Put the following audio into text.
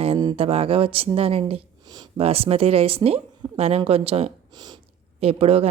ఎంత బాగా వచ్చిందోనండి. బాస్మతి రైస్ని మనం కొంచెం ఎప్పుడో.